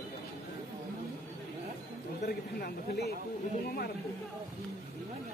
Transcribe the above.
ᱚᱱᱛᱮ ᱨᱮᱜᱮ ᱛᱟᱦᱮᱱᱟ, ᱟᱢ ᱫᱚ ᱠᱷᱟᱹᱞᱤ ᱠᱚ ᱩᱰᱩᱝ ᱟᱢᱟ ᱟᱨ ᱠᱚ᱾